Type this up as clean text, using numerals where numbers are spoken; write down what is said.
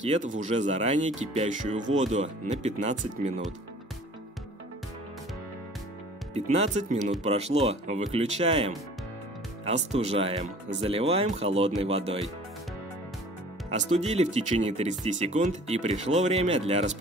Пакет в уже заранее кипящую воду на 15 минут. 15 минут прошло, выключаем. Остужаем, заливаем холодной водой. Остудили в течение 30 секунд, и пришло время для распаковки.